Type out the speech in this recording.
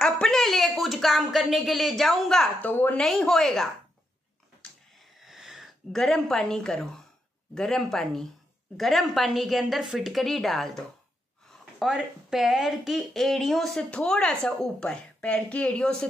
अपने लिए कुछ काम करने के लिए जाऊंगा तो वो नहीं होएगा। गर्म पानी करो, गर्म पानी के अंदर फिटकरी डाल दो और पैर की एड़ियों से थोड़ा सा ऊपर, पैर की एड़ियों से।